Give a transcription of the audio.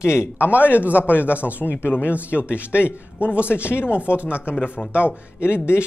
A maioria dos aparelhos da Samsung, pelo menos que eu testei, quando você tira uma foto na câmera frontal, ele deixa